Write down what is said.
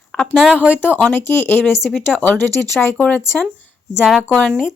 আপনারা হয়তো অনেকেই এই রেসিপিটা অলরেডি ট্রাই করেছেন, যারা করেননি।